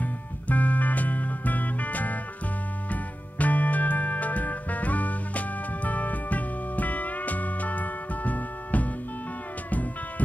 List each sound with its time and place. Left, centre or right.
0.0 s music: left